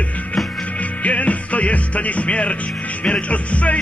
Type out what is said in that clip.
Więc to jeszcze nie śmierć, śmierć ostrzejsza.